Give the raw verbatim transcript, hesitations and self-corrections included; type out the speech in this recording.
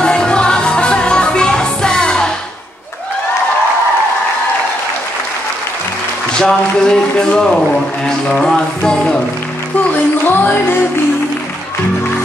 Avec moi, à faire la fiesta. Jean-Philippe Belot and Laurent Bolduc. Pour une drôle de vie.